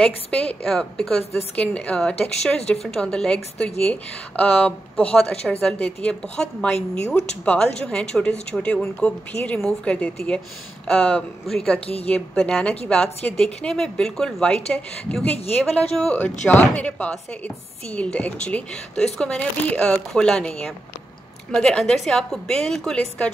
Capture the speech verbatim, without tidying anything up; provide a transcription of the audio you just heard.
Legs पे, because the skin texture is different on the legs, तो ये uh, बहुत अच्छा रिजल्ट देती है। बहुत माइन्यूट बाल जो हैं, छोटे से छोटे, उनको भी रिमूव कर देती है रीका की ये बनाना की वैक्स। ये देखने में बिल्कुल वाइट है क्योंकि ये वाला जो जार मेरे पास है, it's sealed actually, तो इसको मैंने अभी uh, खोला नहीं है, मगर अंदर से आपको बिल्कुल इसका।